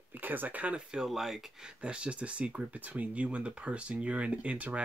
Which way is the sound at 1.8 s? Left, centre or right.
Right.